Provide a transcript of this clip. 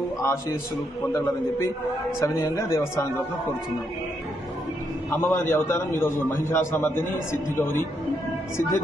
ఆశీస్సులు పొందగలరని చెప్పి సవినయంగా దేవస్థానం తరఫున కోరుతున్నాం. అమ్మవారి అవతారం ఈరోజు మహిషాసురమర్దిని, సిద్ధిగౌరి, సిద్ధి.